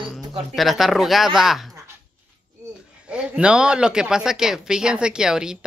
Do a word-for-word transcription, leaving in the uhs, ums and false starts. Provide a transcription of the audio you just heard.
Pero está arrugada. No, lo que pasa que fíjense que ahorita.